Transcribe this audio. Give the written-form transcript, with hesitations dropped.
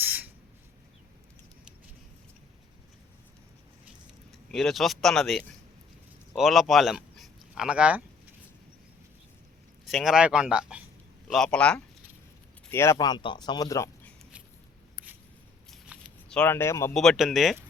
మీరు చూస్తున్నది ఓళ్ళపాలెం అనగా సింగరాయకొండ లోపల తీర ప్రాంతం సముద్రం. చూడండి, మబ్బు పట్టింది.